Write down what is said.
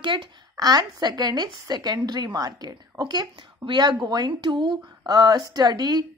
And second is secondary market. Okay, we are going to study